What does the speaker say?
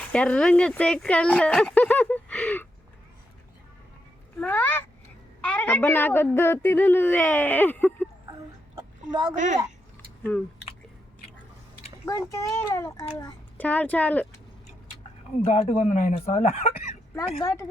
ఎర్రంగా వచ్చాయి కళ్ళు. అబ్బా, నాకొద్దు, తిను నువ్వే. బాగుంది. కొంచెం. చాలు చాలు. ఘాటుగా ఉంది నాయన, చాలా. నాకు ఘాటు.